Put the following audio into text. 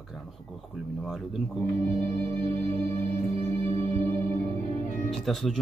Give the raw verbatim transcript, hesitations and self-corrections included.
ګرانو خوږو ښکلو مینوالو لیدونکو، چې تاسو.